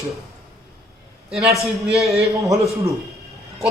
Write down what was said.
NRC নিয়ে এরকম হলো শুরু।